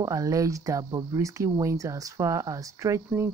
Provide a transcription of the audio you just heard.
Alleged that Bobrisky went as far as threatening.